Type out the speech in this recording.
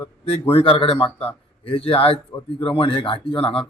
प्रत्येक गोंयकार कडेन मागता, हे जे आयज अतिक्रमण हे घाटी येवन हांगा.